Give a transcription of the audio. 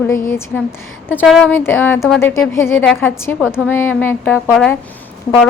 ভুলে গিয়েছিলাম। তো চলো আমি তোমাদেরকে ভেজে দেখাচ্ছি। প্রথমে আমি একটা কড়াই গরম।